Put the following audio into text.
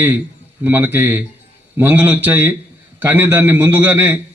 మనకి మందులు వచ్చాయి, కానీ దాన్ని ముందుగానే.